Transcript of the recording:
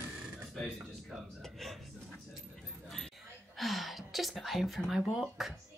I suppose it just comes at a price, doesn't it? That they Just got home from my walk.